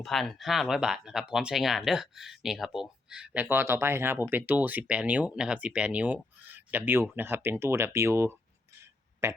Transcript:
1,500 บาทนะครับ พร้อมใช้งานเด้อนี่ครับผม แล้วก็ต่อไปนะครับผมเป็นตู้ 18 นิ้วนะครับ 18 นิ้ว W นะครับเป็นตู้ W